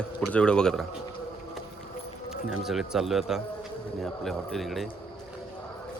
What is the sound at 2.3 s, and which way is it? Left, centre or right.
Speech, centre.